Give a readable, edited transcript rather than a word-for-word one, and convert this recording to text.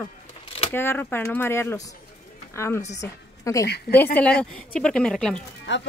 ¿Qué agarro para no marearlos? Vámonos así. Ok, de este lado. Sí, porque me reclaman.